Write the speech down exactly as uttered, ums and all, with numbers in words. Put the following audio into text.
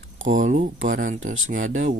Qalu parantos ngadawuh.